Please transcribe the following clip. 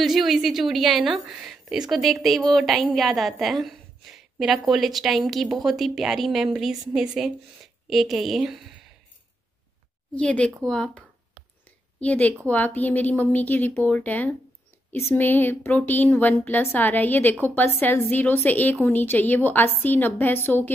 उलझी हुई सी चूड़ियाँ है ना, तो इसको देखते ही वो टाइम याद आता है। मेरा कॉलेज टाइम की बहुत ही प्यारी मेमोरीज में से एक है ये। ये देखो आप, ये देखो आप, ये मेरी मम्मी की रिपोर्ट है। इसमें प्रोटीन 1+ आ रहा है। ये देखो, पस सेल 0 से 1 होनी चाहिए, वो 80, 90, 100 के।